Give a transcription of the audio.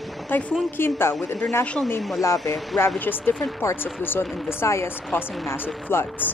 Typhoon Quinta, with international name Molave, ravages different parts of Luzon and Visayas, causing massive floods.